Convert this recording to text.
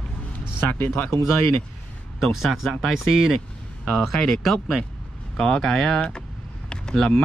Sạc điện thoại không dây này, cổng sạc dạng Type C này, khay để cốc này, có cái làm.